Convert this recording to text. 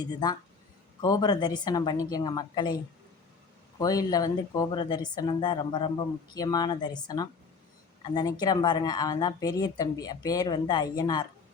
இதுதான் கோபுர தரிசனம் பண்ணிக்கோங்க மக்களே. கோயிலில் வந்து கோபுர தரிசனம் தான் ரொம்ப ரொம்ப முக்கியமான தரிசனம். அந்த நிற்கிறான் பாருங்கள், அவன் தான் பெரிய தம்பி. பேர் வந்து ஐயனார்.